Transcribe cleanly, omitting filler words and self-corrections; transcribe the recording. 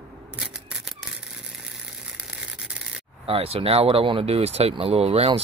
All right, so now what I want to do is take my little round